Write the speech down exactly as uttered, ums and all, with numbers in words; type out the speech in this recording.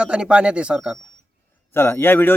आणि पाण्यात आहे सरकार. चला, या व्हिडिओ.